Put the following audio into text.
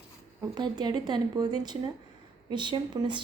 ఉపాధ్యాయుడు తాను బోధించిన విషయం.